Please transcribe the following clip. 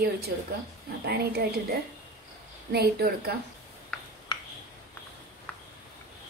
ഒഴിച്ചു കൊടുക്കാം. പാൻ ഹീറ്റായിട്ടുണ്ട്. നെയ്യിട്ട് കൊടുക്കാം.